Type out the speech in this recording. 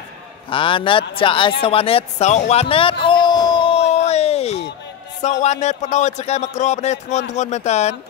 អាណិតចាក់ឲ្យសវណ្ណេត សវណ្ណេត អូយ សវណ្ណេតបដូរចកែមកគ្រាប់នេះធ្ងន់ធ្ងន់មែនតើ។